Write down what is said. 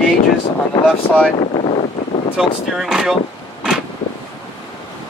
Gauges on the left side, tilt steering wheel.